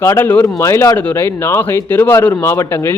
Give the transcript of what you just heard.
கடலூர், மயிலாடுதுறை, நாகை, திருவாரூர் மாவட்டங்களில்